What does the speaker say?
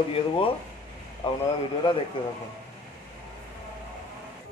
দিয়ে দেবো, আপনারা ভিডিওটা দেখতে থাকুন।